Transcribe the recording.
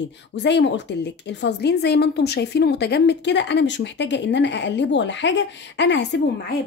وزي ما قلت لك الفازلين زي ما أنتم شايفينه متجمد كده، أنا مش محتاجه ان أنا اقلبه ولا حاجة، أنا هسيبهم معايا.